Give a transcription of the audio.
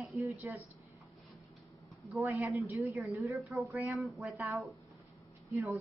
You just go ahead and do your neuter program without, you know,